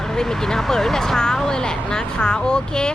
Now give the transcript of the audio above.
รีบมากินนะคะ เปิดตั้งแต่เช้าเลยแหละนะคะ โอเค